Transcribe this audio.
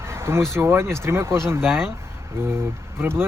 Тому сьогодні стріми кожен день. Приблизно.